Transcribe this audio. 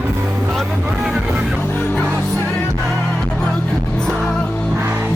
Gözlerime bakıp da.